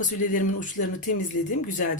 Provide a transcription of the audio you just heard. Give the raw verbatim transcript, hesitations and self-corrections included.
Fasulyelerimin uçlarını temizledim güzelce.